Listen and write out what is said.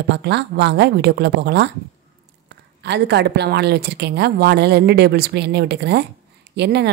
பார்க்கலாம். வாங்க வீடியோக்குள்ளே போகலாம். அதுக்கு அடுப்பில் வானல் வச்சுருக்கேங்க. வானலில் 2 டேபிள் ஸ்பூன் எண்ணெய் விட்டுக்கிறேன். எண்ணெய்.